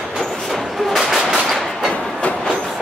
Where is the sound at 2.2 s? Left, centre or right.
Left.